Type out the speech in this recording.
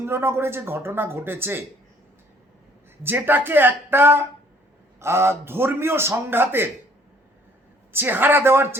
রবীন্দ্রনগরে যে ঘটনা ঘটেছে, যেটাকে একটা ধর্মীয় সংঘাতের চেহারা দেওয়ার।